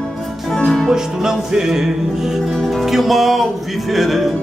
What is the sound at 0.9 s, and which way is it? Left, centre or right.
Music, centre.